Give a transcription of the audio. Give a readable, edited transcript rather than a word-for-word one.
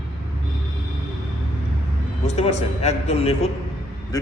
বুঝতে পারছেন? একদম নিখুঁত।